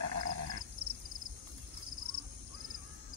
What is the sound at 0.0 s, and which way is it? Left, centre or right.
Grunt, right.